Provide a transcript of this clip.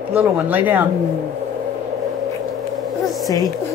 Little one, lay down. See?